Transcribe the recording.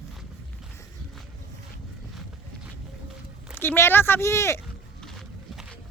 กี่เมตรแล้วคะพี่?